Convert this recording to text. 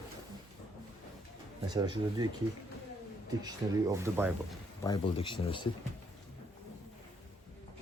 Mesela şurada diyor ki Dictionary of the Bible. Bible Dictionary'si.